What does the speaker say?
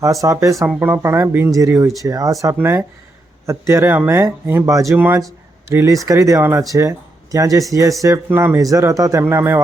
આ સાપ એ સંપૂર્ણપણે બિનઝેરી હોય છે. આ સાપને અત્યારે અમે અહીં બાજુમાં જ રિલીઝ કરી દેવાના છે. ત્યાં જે સીએસએફના મેજર હતા તેમને અમે.